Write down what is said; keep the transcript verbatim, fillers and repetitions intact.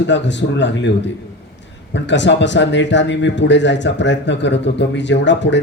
सुद्धा घसरू लागले होते, पण कसा बसा नेटाने मी पुढे जायचा प्रयत्न करत होतो. मी जेवढा पुढे.